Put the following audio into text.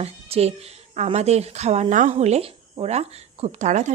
যে আমাদের খাওয়া না হলে ওরা খুব তাড়াতাড়ি।